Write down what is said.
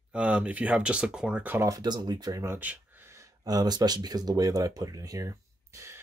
If you have just a corner cut off, it doesn't leak very much, especially because of the way that I put it in here.